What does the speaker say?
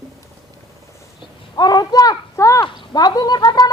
અરે રોહિત્યા, સો દાદીને પતરા.